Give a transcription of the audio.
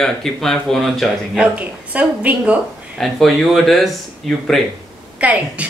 Yeah, keep my phone on charging. Yeah. Okay, so bingo. And for you it is you pray. Correct.